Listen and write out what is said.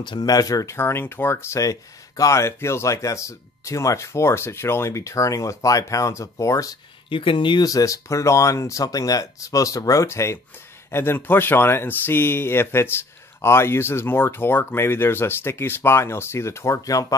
To measure turning torque, say, God, it feels like that's too much force. It should only be turning with 5 pounds of force. You can use this, put it on something that's supposed to rotate, and then push on it and see if it's uses more torque. Maybe there's a sticky spot and you'll see the torque jump up.